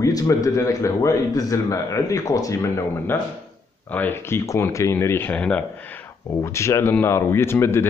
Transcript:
ويتمدد هذاك الهواء، يدز الماء على les côtés منا ومنا. رايح كي يكون كاين ريح هنا وتشعل النار ويتمدد.